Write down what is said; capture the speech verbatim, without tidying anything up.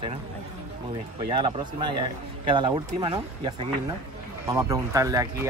¿No? Muy bien, pues ya la próxima ya queda la última, ¿no? Y a seguir, ¿no? Vamos a preguntarle aquí.